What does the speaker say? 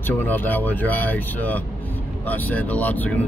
2 and odd hour drive, so like I said, the lads are going to